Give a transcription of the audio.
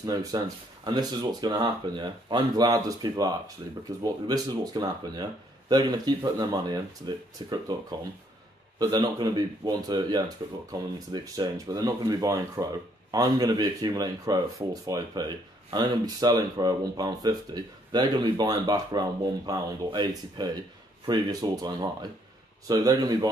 No sense. And this is what's going to happen, yeah? I'm glad there's people out, actually, because this is what's going to happen, yeah? They're going to keep putting their money in to Crypto.com, but they're not going to be to Crypto.com and to the exchange, but they're not going to be buying CRO. I'm going to be accumulating CRO at 4 to 5p, and I'm going to be selling CRO at £1.50. They're going to be buying back around £1 or 80p, previous all-time high. So they're going to be buying.